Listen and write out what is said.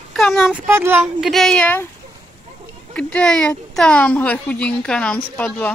Kam nám spadla? Kde je? Kde je? Tamhle chudinka nám spadla.